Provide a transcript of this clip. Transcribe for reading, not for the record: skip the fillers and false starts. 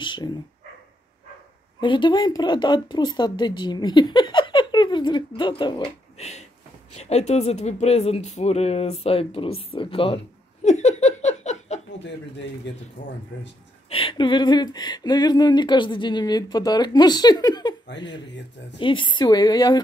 Машину. Я говорю, давай им просто отдадим. Роберт говорит, да, давай. I thought that we present for Cyprus car. Not every day you get a car in present. Роберт говорит, наверное, он не каждый день имеет подарок машину. I never get that. И все. Я говорю,